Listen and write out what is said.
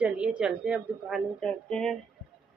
चलिए चलते हैं, अब दुकान में चलते हैं।